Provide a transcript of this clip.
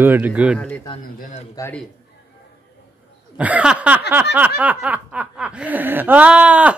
Good, good. आँखाले तान्नु हुँदैन गाडी।